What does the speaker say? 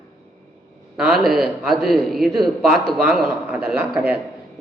4 அது இது பார்த்து வாங்கணும், அதெல்லாம் கிடையாது.